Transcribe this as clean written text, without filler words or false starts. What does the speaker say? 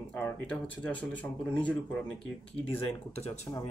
আর এটা হচ্ছে যে আসলে সম্পূর্ণ নিজের উপর আপনি কি কি ডিজাইন করতে চাচ্ছেন। আমি